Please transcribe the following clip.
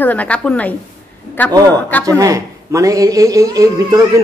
না, কাপড় নাই, কাপড় হ্যাঁ, মানে এই ভিতরেও।